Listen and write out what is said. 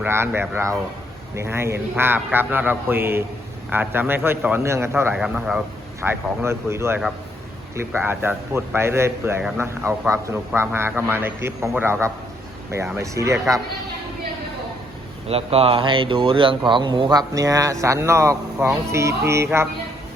ร้านแบบเรานี่ให้เห็นภาพครับเนาะเราคุยอาจจะไม่ค่อยต่อเนื่องกันเท่าไหร่ครับเนาะเราขายของด้วยคุยด้วยครับ คลิปก็อาจจะพูดไปเรื่อยเปื่อยครับนะเอาความสนุกความฮาเข้ามาในคลิปของพวกเราครับไม่อยากไม่ซีเรียสครับ แล้วก็ให้ดูเรื่องของหมูครับเนี่ยฮะสันนอกของ CP ครับ